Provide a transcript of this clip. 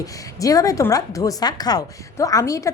যেভাবে তোমরা ধোসা খাও। তো আমি এটা।